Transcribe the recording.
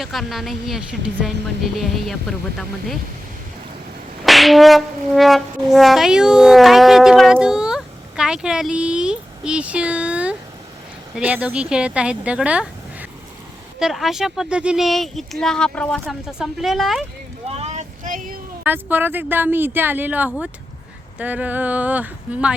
कारणाने ही अशी डिझाईन बनलेली आहे या पर्वतामध्ये. कायू, काय खेळती बाळा तू? काय खेळाली ईशू? तर या दोघी खेळत आहेत दगड. तर अशा पद्धतीने इथला हा प्रवास आमचा संपलेला आहे. आज परत एकदा आम्ही इथे आलेलो आहोत. तर.